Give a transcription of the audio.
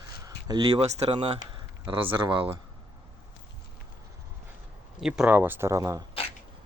Ліва сторона разорвала. І права сторона.